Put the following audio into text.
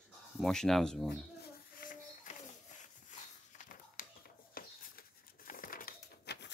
Mashinamiz bu.